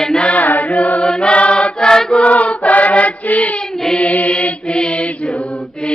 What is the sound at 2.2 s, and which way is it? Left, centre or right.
Choir, left.